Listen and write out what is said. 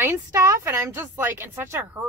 stuff, and I'm just like in such a hurry.